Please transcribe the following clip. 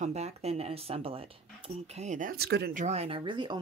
Come back then and assemble it. Okay, that's good and dry, and I really only